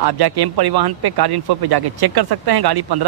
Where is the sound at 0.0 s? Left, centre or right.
Right.